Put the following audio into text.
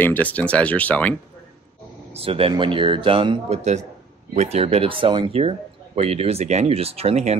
Same distance as you're sewing. So then when you're done with your bit of sewing here, what you do is, again, you just turn the hand.